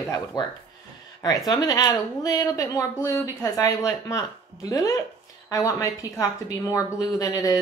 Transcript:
That would work. All right, so I'm going to add a little bit more blue because I want my peacock to be more blue than it is.